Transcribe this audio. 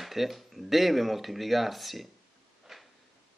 Deve moltiplicarsi.